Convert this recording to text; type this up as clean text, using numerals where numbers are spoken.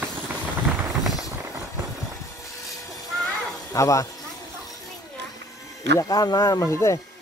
Apa? Iya kanan maksudnya.